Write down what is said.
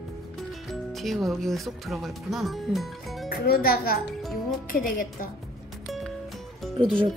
뒤에가 여기가 쏙 들어가 있구나. 응. 그러다가 요렇게 되겠다. 그래도 저.